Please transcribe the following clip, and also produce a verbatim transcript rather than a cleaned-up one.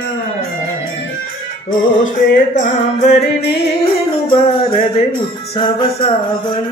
ಓ ಶ್ವೇತಾಂಬರಿ ನೀನು ಬಾರದೆ ಉತ್ಸವ ಸಾವಲ್ಲ.